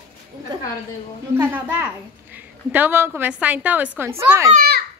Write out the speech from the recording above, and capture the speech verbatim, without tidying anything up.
No canal da Agatha. Então vamos começar então o esconde-esconde?